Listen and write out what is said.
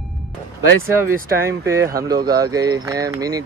भाई साहब इस टाइम पे हम लोग आ गए हैं मिनी।